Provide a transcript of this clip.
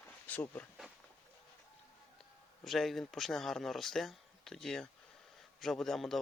Супер. Вже як він почне гарно рости, тоді вже будемо давати.